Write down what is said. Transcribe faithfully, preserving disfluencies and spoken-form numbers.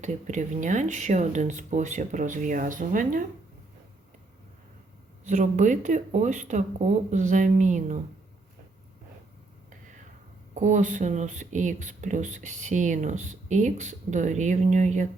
Тип рівнянь, ще один спосіб розв'язування. Зробити ось таку заміну. Косинус х плюс синус х дорівнює.